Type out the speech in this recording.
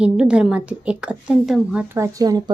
हिंदू धर्मातील एक अत्यंत महत्त्वाची आणि.